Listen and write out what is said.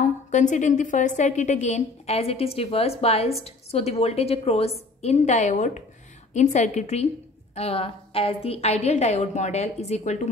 Considering the first circuit again, as it is reverse biased, so the voltage across in diode in circuitry as the ideal diode model is equal to